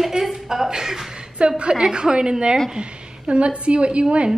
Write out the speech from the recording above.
Is up. So put your coin in there and let's see what you win.